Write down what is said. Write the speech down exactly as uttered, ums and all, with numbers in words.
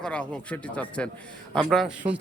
করা হোক সেটি চাচ্ছেন। আমরা শুনছি।